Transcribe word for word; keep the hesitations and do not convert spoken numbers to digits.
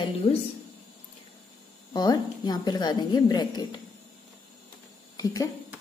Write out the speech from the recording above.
Values और यहाँ पे लगा देंगे ब्रैकेट, ठीक है।